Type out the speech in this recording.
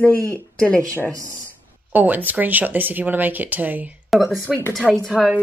Delicious. Oh, and screenshot this if you want to make it too. I've got the sweet potato.